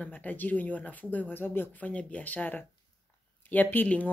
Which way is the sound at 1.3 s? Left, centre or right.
Left.